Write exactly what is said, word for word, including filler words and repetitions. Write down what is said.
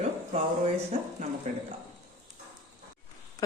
Flower vase നമുക്കെടുക്കാം.